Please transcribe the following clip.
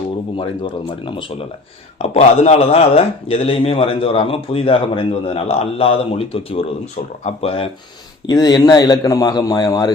உருபு மறைந்து வர்றது மாதிரி நம்ம சொல்லலை. அப்போ அதனால தான் அதை எதுலேயுமே மறைந்து வராமல் புதிதாக மறைந்து வந்ததுனால அல்லாத மொழி தொக்கி வருவதுன்னு சொல்கிறோம். அப்போ இது என்ன இலக்கணமாக மாறுகிறது?